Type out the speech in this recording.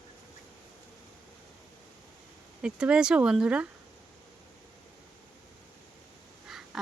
দেখতে পেয়েছো বন্ধুরা?